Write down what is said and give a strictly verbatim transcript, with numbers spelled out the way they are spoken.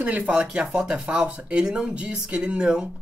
Quando ele fala que a foto é falsa, ele não diz que ele não